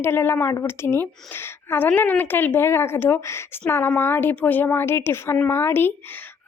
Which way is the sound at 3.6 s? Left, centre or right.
Left.